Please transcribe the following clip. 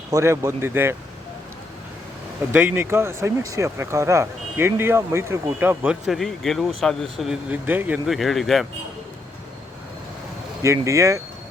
ಹೊರಬಂದಿದೆ. ದೈನಿಕ ಸಮೀಕ್ಷೆಯ ಪ್ರಕಾರ ಎನ್ಡಿಎ ಮೈತ್ರಿಕೂಟ ಭರ್ಜರಿ ಗೆಲುವು ಸಾಧಿಸಲಿದೆ ಎಂದು ಹೇಳಿದೆ. ಎನ್ಡಿಎ.